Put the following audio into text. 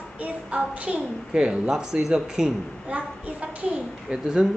Is a king. 오케이, Lux is a king. Lux is a king. 의 뜻은?